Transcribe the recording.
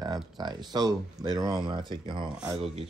Appetite. So later on when I take you home, I go get